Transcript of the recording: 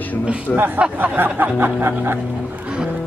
That.